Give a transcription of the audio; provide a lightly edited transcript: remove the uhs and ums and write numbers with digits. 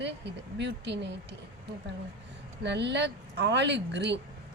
இது beauty nightie. இங்க பாருங்க, நல்ல ஆலிவ் க்ரீன்.